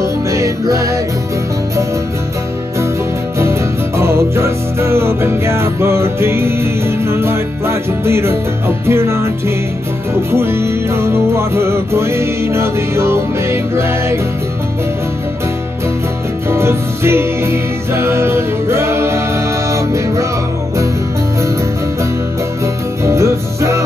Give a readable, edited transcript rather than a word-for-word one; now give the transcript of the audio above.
Main drag. All dressed up in gabardine, a light flashing leader of Pier 19, a queen of the water, queen of the old main drag. The seasons rub me wrong. The sun.